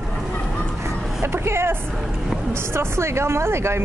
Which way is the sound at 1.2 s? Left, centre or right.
Right.